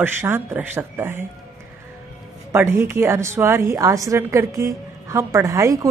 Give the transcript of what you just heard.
और शांत रह सकता है। पढ़े के अनुसार ही आचरण करके हम पढ़ाई को।